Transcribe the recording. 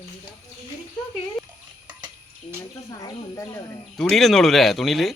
ഇങ്ങനത്തെ സാധനം ഉണ്ടല്ലോ ഇവിടെ. തുണിയിൽ നിന്നോളൂ അല്ലേ? തുണിയിൽ.